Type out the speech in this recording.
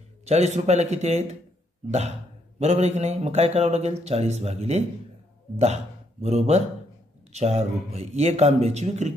40 रुपयाला किती आहेत? 10, बरोबर आहे की नाही? मग काय करावं लागेल? 40 भागिले 10 बरोबर 4 रुपये एक आंब्याची विक्री.